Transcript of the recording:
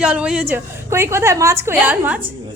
জল বইয়েছো কই, কোথায় মাছ কই? আর মাছ?